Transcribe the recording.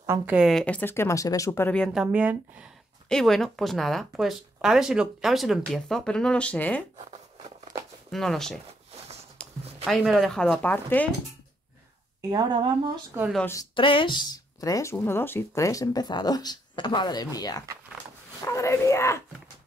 Aunque este esquema se ve súper bien también. Y bueno, pues nada, pues a ver si lo empiezo, pero no lo sé, ¿eh? No lo sé. Ahí me lo he dejado aparte. Y ahora vamos con los tres, tres, uno, dos y tres empezados. Madre mía. Madre mía.